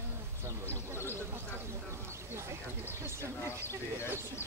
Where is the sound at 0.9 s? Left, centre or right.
Left.